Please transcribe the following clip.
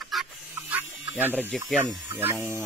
Yan, reject yan. Yan ang